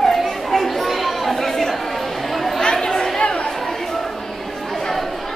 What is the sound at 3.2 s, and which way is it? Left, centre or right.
Chatter, left.